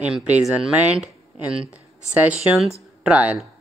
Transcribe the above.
Imprisonment in sessions trial.